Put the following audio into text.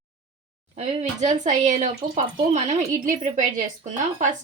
అవి విజిల్స్ అయ్యేలోపు పప్పు మనం ఇడ్లీ ప్రిపేర్ చేసుకుందాం. ఫస్ట్.